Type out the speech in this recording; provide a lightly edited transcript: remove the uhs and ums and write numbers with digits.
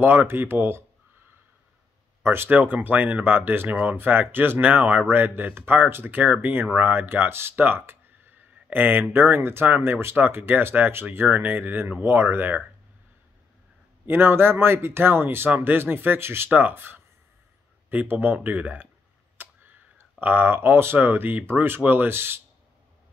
Lot of people are still complaining about Disney World. In fact, just now I read that the Pirates of the Caribbean ride got stuck. And during the time they were stuck, a guest actually urinated in the water there. You know, that might be telling you something. Disney, fix your stuff. People won't do that. Also, the Bruce Willis